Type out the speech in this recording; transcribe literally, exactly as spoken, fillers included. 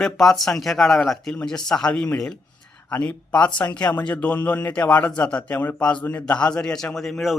पाच संख्या काढाव्या लागतील, म्हणजे सहावी मिळेल. आणि पाच संख्या म्हणजे दोन दोनने त्या वाढत जातात, त्यामुळे पाच दोन्ही दहा जर याच्यामध्ये मिळवली.